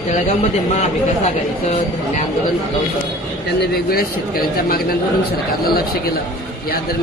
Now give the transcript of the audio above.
जळगावमध्ये महाविकास आघाडीचं धरणे आंदोलन झालं होतं. त्यांनी वेगवेगळ्या शेतकऱ्यांच्या मागण्यांवरून सरकारला लक्ष केलं. या दरम्यान.